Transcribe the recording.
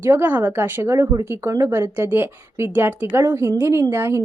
ಉದ್ಯೋಗ ಅವಕಾಶಗಳು ಹುಡುಕಿಕೊಂಡು ಬರುತ್ತದೆ. ವಿದ್ಯಾರ್ಥಿಗಳು ಹಿಂದಿನಿಂದ.